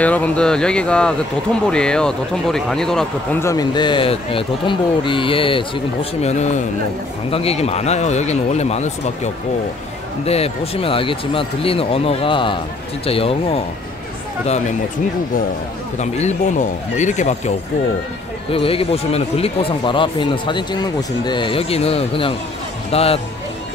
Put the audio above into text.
여러분들, 여기가 그 도톤보리예요. 도톤보리 가니도라크 본점인데, 도톤보리에 지금 보시면은 뭐 관광객이 많아요. 여기는 원래 많을 수밖에 없고, 근데 보시면 알겠지만 들리는 언어가 진짜 영어, 그 다음에 뭐 중국어, 그 다음에 일본어 뭐 이렇게 밖에 없고, 그리고 여기 보시면은 글리코상 바로 앞에 있는 사진 찍는 곳인데, 여기는 그냥 나.